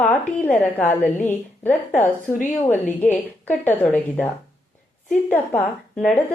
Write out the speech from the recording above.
ಪಾಟೀಲರ ಕಾಲಲ್ಲಿ ರಕ್ತ ಸುರಿಯುವಲ್ಲಿಗೆ ಕಟ್ಟತೊಡಗಿದ. ಸಿದ್ದಪ್ಪ ನಡೆದ.